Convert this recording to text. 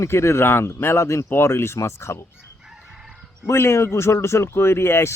কেড়ে রাঁধ, মেলা দিন পর ইলিশ মাছ খাবো বুঝলি। ওই গুসল টুসল কইরি।